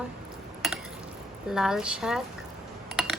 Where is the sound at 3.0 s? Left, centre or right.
Centre.